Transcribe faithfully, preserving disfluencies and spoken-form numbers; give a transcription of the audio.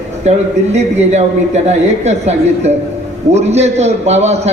त्यावेळी दिल्लीत गेल्यावर मी त्यांना एकच सांगितलं, ऊर्जेचं बाबासाहेब.